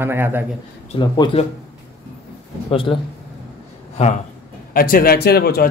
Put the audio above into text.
याद आ गया। चलो पोछ लो, पोछ लो। हाँ अच्छे से, अच्छे से पोछो।